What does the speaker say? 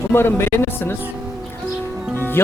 Umarım beğenirsiniz.